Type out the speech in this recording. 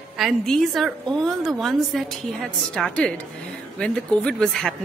And these are all the ones that he had started when the COVID was happening.